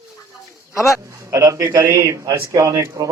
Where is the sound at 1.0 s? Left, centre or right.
Right.